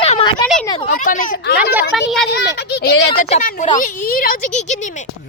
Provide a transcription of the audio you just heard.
నా మాట వినదు. ఒక్క నిమిషం. నన్ను చెప్పని అది ఈమె. ఏదైతే తప్పురా. ఈ రోజు గీకింది ఈమె.